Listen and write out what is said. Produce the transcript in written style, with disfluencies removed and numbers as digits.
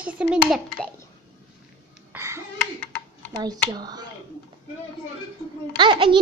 Se mi neptej. No jo. A ani.